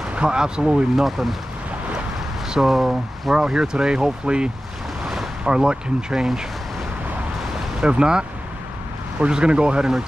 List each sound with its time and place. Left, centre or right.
0.1 s speech: right
1.0 s speech: centre
2.5 s speech: centre
3.3 s speech: centre
5.0 s boat: centre
5.4 s speech: right
7.5 s speech: right
9.3 s speech: right